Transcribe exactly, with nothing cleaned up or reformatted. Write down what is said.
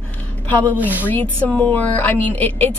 Probably read some more. I mean, it, it's